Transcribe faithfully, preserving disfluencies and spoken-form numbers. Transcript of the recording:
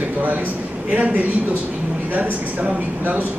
Electorales eran delitos y nulidades que estaban vinculados.